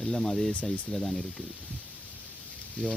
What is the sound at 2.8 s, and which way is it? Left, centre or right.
Speech, left.